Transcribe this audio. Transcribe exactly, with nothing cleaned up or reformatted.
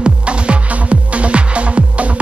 (no speech)